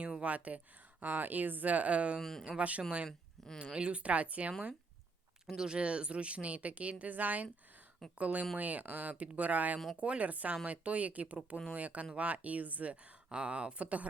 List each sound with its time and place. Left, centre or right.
0.0 s a sound: right
1.0 s speech: right
3.1 s speech: centre
3.8 s speech: right
5.5 s speech: right